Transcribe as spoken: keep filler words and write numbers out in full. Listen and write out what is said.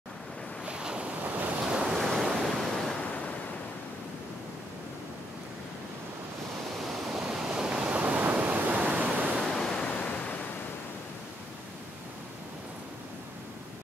(no speech)